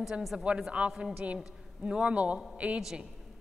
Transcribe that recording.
Symptoms of what is often deemed normal aging.